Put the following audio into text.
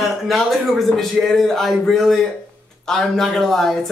Now that Hoover's initiated, I'm not gonna lie, it's